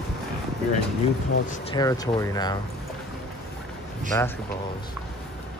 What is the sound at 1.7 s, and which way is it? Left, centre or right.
Speech, centre.